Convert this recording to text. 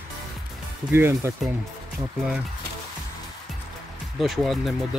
Kupiłem taką czaplę, dość ładny model.